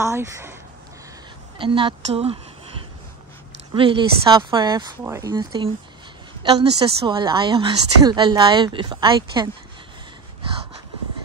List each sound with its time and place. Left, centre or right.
0.0 s a woman's voice: centre
1.6 s a woman's voice: centre
3.7 s a woman's voice: centre
6.8 s a woman's voice: centre